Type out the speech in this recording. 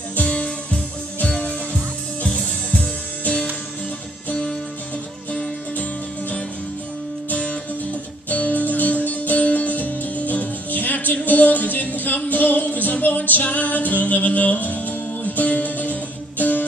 Captain Walker didn't come home, his unborn child will never know him.